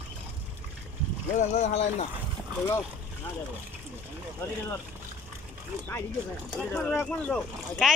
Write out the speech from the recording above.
হালাইন না।